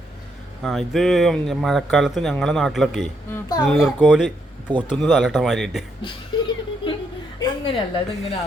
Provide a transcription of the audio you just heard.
ആ, ഇത് മഴക്കാലത്ത് ഞങ്ങളുടെ നാട്ടിലൊക്കെ നീർക്കോലി പോത്തുന്ന തലട്ട മാതിരിയിട്ട്. അങ്ങനെയല്ല, ഇതിങ്ങനെ.